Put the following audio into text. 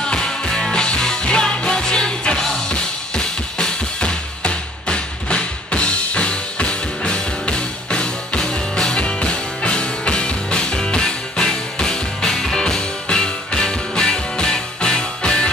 White Russian doll.